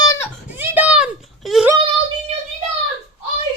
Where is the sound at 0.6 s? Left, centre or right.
Centre.